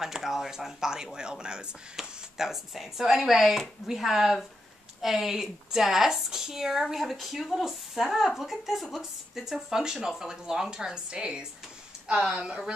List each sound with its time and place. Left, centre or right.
0.0 s speech: centre